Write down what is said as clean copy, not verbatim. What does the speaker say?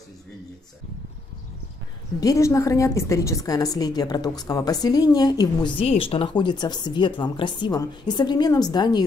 Бережно хранят историческое наследие Протокского поселения и в музее, что находится в светлом, красивом и современном здании.